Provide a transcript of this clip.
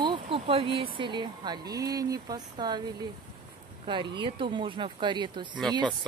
Веревку повесили, олени поставили, карету, можно в карету сесть.